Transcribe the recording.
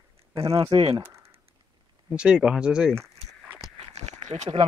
Sehän on siinä. No siikahan se siinä. Vittu kyllä.